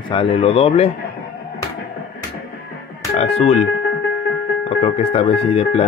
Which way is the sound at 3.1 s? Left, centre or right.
Left.